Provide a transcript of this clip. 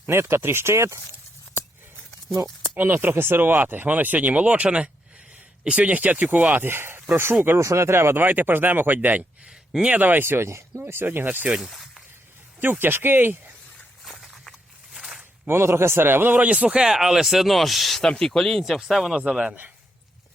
Нитка тріщить. Ну, воно трохи сирувате. Воно сьогодні молочене. І сьогодні хотять тюкувати. Прошу, кажу, що не треба, давайте пождемо хоч день. Ні, давай сьогодні. Ну, сьогодні значить сьогодні. Тюк тяжкий. Воно трохи сире. Воно вроді сухе, але все одно ж там ті колінця, все воно зелене.